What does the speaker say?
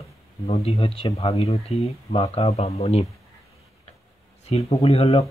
নদী হচ্ছে ভাগীরথী, বাঁকা, ব্রাহ্মণী। শিল্পগুলি হলো